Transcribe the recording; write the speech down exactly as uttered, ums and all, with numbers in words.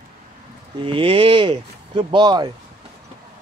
Yeah, good boy.